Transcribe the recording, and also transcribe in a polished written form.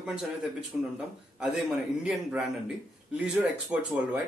Equipments అనేవి తెప్పించుకుంటుంటాం. అదే మన ఇండియన్ బ్రాండ్ అండి, leisure experts world wide.